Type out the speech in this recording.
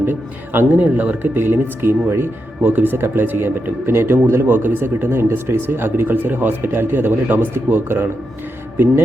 അങ്ങനെയുള്ളവർക്ക് പേ limit scheme വഴി work വിസയ്ക്ക് അപ്ലൈ ചെയ്യാൻ പറ്റും. പിന്നെ ഏറ്റവും കൂടുതൽ വർക്ക് വിസ കിട്ടുന്ന industries agriculture, hospitality, അതുപോലെ ഡൊമസ്റ്റിക് വർക്കറാണ്. പിന്നെ